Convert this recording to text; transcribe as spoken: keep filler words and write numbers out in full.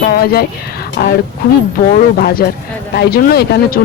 পাওয়া যায় আর খুবই বড় বাজার, তাই জন্য এখানে।